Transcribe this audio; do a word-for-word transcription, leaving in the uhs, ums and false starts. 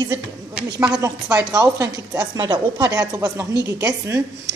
Diese, ich mache noch zwei drauf, dann kriegt es erstmal der Opa, der hat sowas noch nie gegessen.